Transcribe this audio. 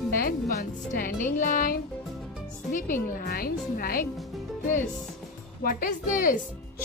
Then one standing line, sleeping lines like this. What is this?